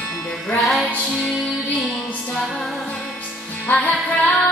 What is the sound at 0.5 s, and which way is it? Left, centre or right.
Child singing, centre.